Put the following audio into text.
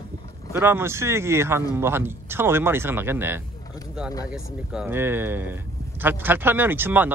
그러면 수익이 한 1,500만 원 이상 나겠네. 그 정도 안 나겠습니까? 예. 잘 팔면 2천만 원.